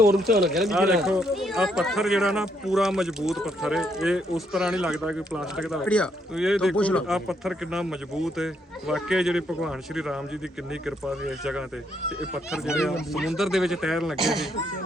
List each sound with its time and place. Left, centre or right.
0.4 s speech: centre